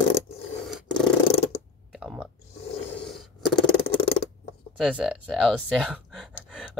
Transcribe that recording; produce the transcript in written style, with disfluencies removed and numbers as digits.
搞乜？即係成日成日喺度 sell。